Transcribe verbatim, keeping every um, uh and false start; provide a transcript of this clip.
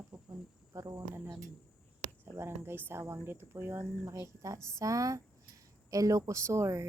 Pupunta namin sa Barangay Sawang. Dito po yon makikita sa Ilocos Sur.